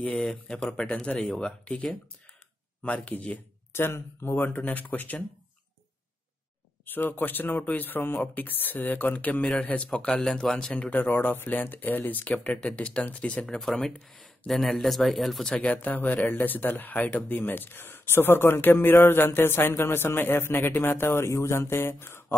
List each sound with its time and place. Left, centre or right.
0.3 s speech: centre
2.8 s speech: left
3.7 s speech: left
6.9 s speech: left
9.8 s speech: centre
10.9 s speech: left
13.6 s speech: centre
15.7 s speech: left